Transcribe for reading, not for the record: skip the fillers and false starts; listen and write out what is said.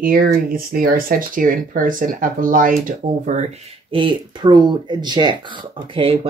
Aries, Leo, or Sagittarian person have lied over a project, okay?